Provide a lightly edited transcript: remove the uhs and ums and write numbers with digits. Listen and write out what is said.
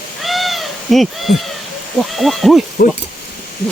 Kwak, kwak. Uy, uy.